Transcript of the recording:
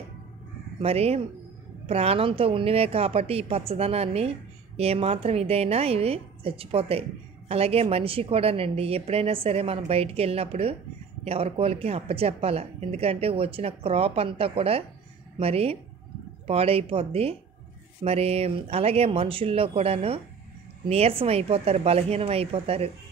మరి ప్రాణంతో ఉన్నవే కాబట్టి ఈ పచ్చదనాన్ని ఏమాత్రం ఇదైనా ఇవి చచ్చిపోతాయి. అలాగే మనిషి కూడానండి, ఎప్పుడైనా సరే మనం బయటికి వెళ్ళినప్పుడు ఎవరికోళ్ళకి అప్పచెప్పాలి. ఎందుకంటే వచ్చిన క్రాప్ అంతా కూడా మరి పాడైపోద్ది. మరి అలాగే మనుషుల్లో కూడాను నీరసం అయిపోతారు, బలహీనం అయిపోతారు.